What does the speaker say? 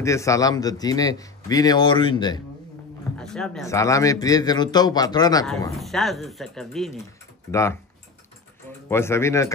De salam de tine, vine oriunde. Așa mi-a Salam e prietenul tău, patron, acum. Așa zice că vine. Da. O să vină.